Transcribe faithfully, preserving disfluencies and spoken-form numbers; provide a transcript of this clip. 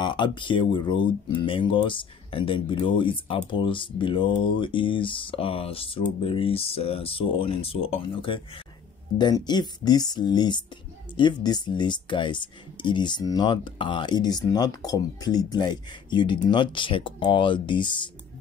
Uh, up here we wrote mangoes, and then below is apples, below is uh, strawberries, uh, so on and so on. Okay, then if this list if this list, guys, it is not uh it is not complete, like you did not check all these.